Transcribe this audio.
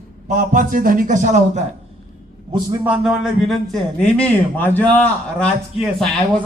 पापाचे धनी कशाला होत आहे? मुस्लिम बांधवांना विनंती आहे, नेहमी माझ्या राजकीय I was.